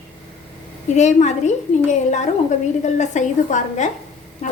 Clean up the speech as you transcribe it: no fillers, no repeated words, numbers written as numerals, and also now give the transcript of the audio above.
இதே மாதிரி நீங்கள் எல்லோரும் உங்கள் வீடுகளில் செய்து பாருங்கள்.